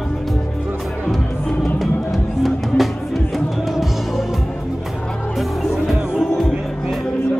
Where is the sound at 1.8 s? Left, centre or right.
Centre.